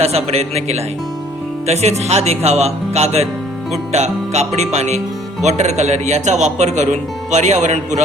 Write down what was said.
असा प्रयत्न केला आहे. तसेच हा देखावा कागद, पुट्टा, कापडी पाने, वॉटर कलर याचा वापर करून पर्यावरणपूरक.